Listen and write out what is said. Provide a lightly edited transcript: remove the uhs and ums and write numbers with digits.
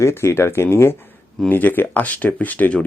থিয়েটারকে নিয়ে নিজেকে আষ্টে পৃষ্ঠে জড়িয়ে।